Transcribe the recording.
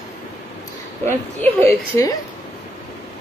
তোমার কি হয়েছে?